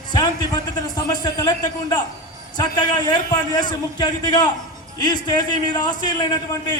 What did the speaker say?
శాంతి భద్రతల సమస్య తలెత్తకుండా చక్కగా ఏర్పాటు చేసి ముఖ్య అతిథిగా ఈ స్టేజీ మీద ఆశీనులైనటువంటి.